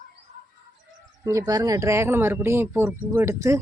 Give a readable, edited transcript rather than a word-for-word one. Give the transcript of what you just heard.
இங்கே பாருங்கள், ட்ராகன் மறுபடியும் இப்போ ஒரு பூ எடுத்து.